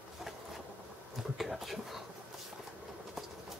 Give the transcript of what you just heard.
På catchen.